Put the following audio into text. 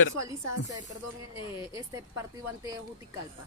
Visualizas, perdón, este partido ante Juticalpa?